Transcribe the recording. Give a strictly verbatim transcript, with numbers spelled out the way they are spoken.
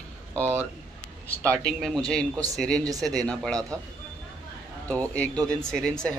और स्टार्टिंग में मुझे इनको सिरिंज से देना पड़ा था, तो एक दो दिन सिरिंज से।